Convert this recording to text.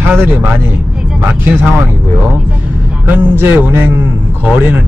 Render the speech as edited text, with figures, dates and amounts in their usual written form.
차들이 많이 막힌 상황이고요. 현재 운행 거리는